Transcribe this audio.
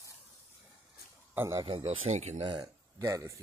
I'm not gonna go sink in that. That is